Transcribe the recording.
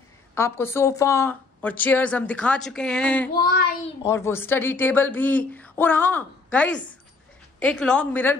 आपको सोफा और चेयर्स हम दिखा चुके हैं और वो स्टडी टेबल भी। और हाँ गाइस, एक लॉन्ग मिरर।